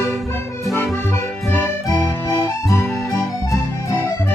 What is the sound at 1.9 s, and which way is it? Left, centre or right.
Music, left.